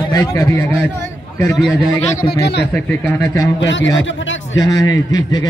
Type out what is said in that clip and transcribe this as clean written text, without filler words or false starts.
Match का भी आगाज कर दिया जाएगा। तो मैं दर्शक से कहना चाहूंगा कि आप जहां हैं, जिस जगह।